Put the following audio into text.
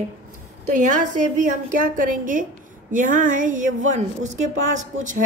तो यहाँ से भी हम क्या करेंगे, यहाँ है ये 1, उसके पास कुछ है।